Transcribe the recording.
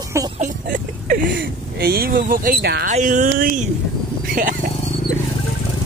อีมึงบุกไอ้หนาเอ้ย